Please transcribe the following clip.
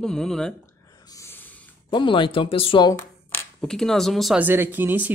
Mundo, né? Vamos lá então, pessoal. O que que nós vamos fazer aqui nesse